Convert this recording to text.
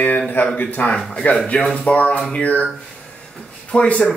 And have a good time. I got a Jones bar on here, 27.